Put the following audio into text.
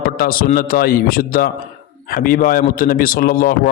സുന്നത്തായി വിശുദ്ധ ഹബീബായ മുത്തുനബി സല്ലല്ലാഹു.